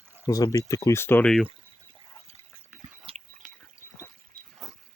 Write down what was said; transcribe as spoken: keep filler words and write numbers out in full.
Зробити таку історію.